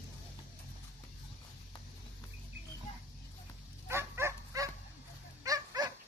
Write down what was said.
(no speech)